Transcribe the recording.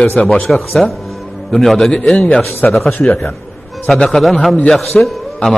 Bersa, boshqa qilsa, dunyodagi eng yaxshi sadaqa shu ekan. Sadaqadan ham yaxshi.